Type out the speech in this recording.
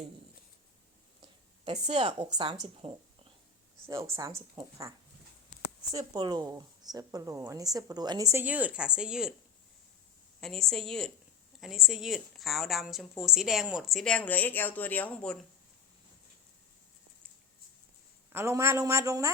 แต่เสื้ออก36เสื้ออก36ค่ะ เสื้อโปโล เสื้อโปโล อันนี้เสื้อโปโล อันนี้เสื้อยืดค่ะ เสื้อยืด อันนี้เสื้อยืด อันนี้เสื้อยืด ขาวดำชมพู สีแดงหมด สีแดงเหลือ XL ตัวเดียวข้างบน เอาลงมาลงมาลงได้